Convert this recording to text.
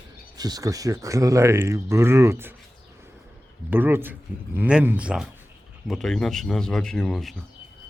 Wszystko się klei, brud. Brud, nędza, bo to inaczej nazwać nie można.